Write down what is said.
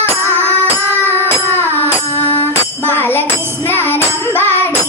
Balakrishna Ambadi.